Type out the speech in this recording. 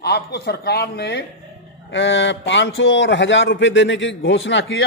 आपको सरकार ने 500 और 1000 रुपए देने की घोषणा की है।